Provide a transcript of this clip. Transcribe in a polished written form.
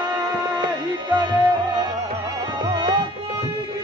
ही करे। कोई।